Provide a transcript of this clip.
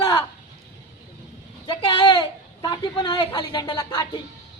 जे काय आहे, काठी पण आहे खाली झेंड्याला काठी.